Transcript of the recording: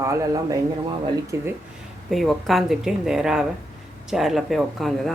காலெல்லாம் பயங்கரமாக வலிக்குது. போய் உக்காந்துட்டு இந்த எறாவை சேரில் போய் உக்காந்து தான்.